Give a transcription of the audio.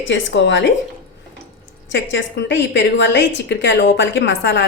చేసుకోవాలి. చెక్ చేసుకుంటే ఈ పెరుగు వల్ల ఈ చిక్కుడుకాయ లోపలికి మసాలా.